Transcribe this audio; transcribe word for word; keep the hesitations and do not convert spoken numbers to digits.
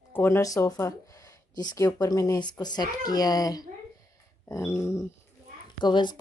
Corner sofa, जिसके ऊपर मैंने इसको सेट किया है कवर्स।